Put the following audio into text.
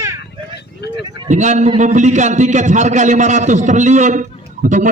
Dengan membelikan tiket harga 500 triliun untuk.